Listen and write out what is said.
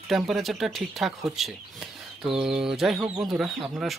টেম্পারেচারটা ঠিকঠাক হচ্ছে। তো যাই হোক বন্ধুরা, আপনারা।